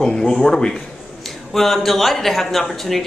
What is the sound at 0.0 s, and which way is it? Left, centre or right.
Speech, centre.